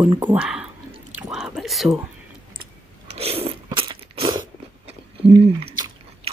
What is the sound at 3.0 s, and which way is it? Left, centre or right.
Crunch, right.